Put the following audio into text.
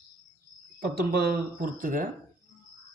19வது பொறுத்துக.